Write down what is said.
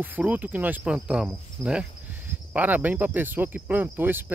O fruto que nós plantamos, né? Parabéns para a pessoa que plantou esse pé.